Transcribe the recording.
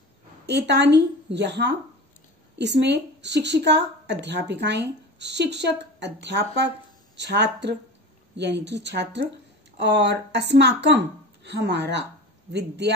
एतानि यहाँ, इसमें शिक्षिका अध्यापिकाएं, शिक्षक अध्यापक, छात्र यानी कि छात्र, और अस्माकम हमारा,